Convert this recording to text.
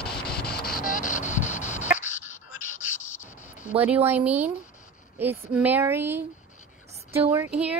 What do I mean? It's Mary Stewart here.